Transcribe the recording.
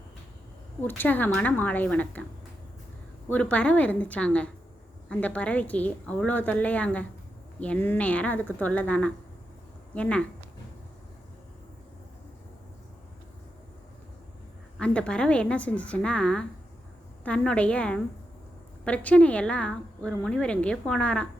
உற்சாகமான மாலை வணக்கம். ஒரு பறவை இருந்துச்சாங்க. அந்த பறவைக்கு அவ்வளோ தொல்லையாங்க. என்ன நேரம் அதுக்கு தொல்லை தானா என்ன. அந்த பறவை என்ன செஞ்சுச்சுன்னா, தன்னுடைய பிரச்சனையெல்லாம் ஒரு முனிவர் எங்கேயோ போனாராம்.